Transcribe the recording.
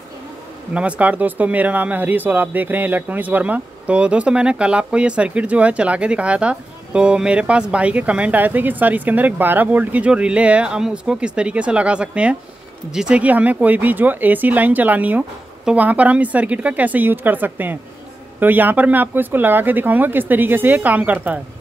नमस्कार दोस्तों, मेरा नाम है हरीश और आप देख रहे हैं इलेक्ट्रॉनिक्स वर्मा। तो दोस्तों, मैंने कल आपको ये सर्किट जो है चला के दिखाया था। तो मेरे पास भाई के कमेंट आए थे कि सर इसके अंदर एक 12 वोल्ट की जो रिले है हम उसको किस तरीके से लगा सकते हैं, जिसे कि हमें कोई भी जो एसी लाइन चलानी हो तो वहाँ पर हम इस सर्किट का कैसे यूज कर सकते हैं। तो यहाँ पर मैं आपको इसको लगा के दिखाऊंगा किस तरीके से ये काम करता है।